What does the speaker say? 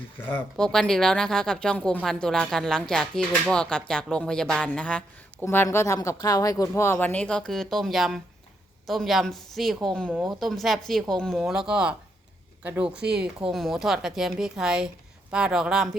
ครับ พบกันอีกแล้วนะคะ กับช่องคุมพันตุลากันหลังจากที่คุณพ่อกลับจากโรงพยาบาลนะคะ คุมพันก็ทำกับข้าวให้คุณพ่อวันนี้ก็คือต้มยำซี่โครงหมู ต้มแซ่บซี่โครงหมู แล้วก็ กระดูกซี่โครงหมูทอดกระเทียมพริกไทยป้าดอกล่าม